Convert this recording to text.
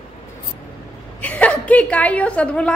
के का यो सदमो।